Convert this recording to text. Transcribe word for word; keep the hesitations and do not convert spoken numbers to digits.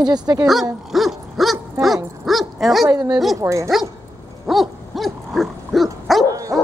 Just stick it in the thing, and I'll play the movie for you.